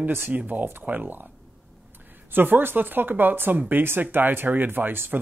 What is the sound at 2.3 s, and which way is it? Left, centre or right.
Speech, right.